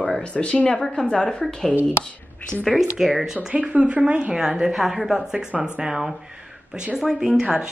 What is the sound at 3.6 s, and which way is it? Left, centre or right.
Speech, right.